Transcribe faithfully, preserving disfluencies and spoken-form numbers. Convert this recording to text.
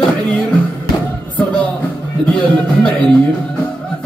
معرير، صربه ديال معرير.